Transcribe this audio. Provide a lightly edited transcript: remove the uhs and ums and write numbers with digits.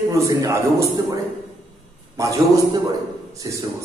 কোনো সেন্টেন্স আগেও বসতে পারে, মাঝেও বসতে পারে, শেষেও বসতে।